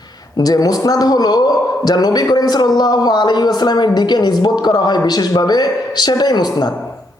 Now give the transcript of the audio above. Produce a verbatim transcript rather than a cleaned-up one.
যে মুসনাদ হলো যা নবী করিম সাল্লাল্লাহু আলাইহি ওয়াসাল্লামের দিকে নিসবত করা হয় বিশেষভাবে, সেটাই মুসনাদ।